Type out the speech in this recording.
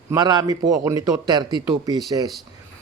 Marami po ako nito, 32 pieces.